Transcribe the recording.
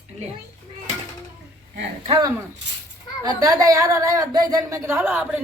લે, હા, ખાવામાં. આ દાદા યારો લાવ્યા બે જણ. મેં કીધું હાલો આપણે.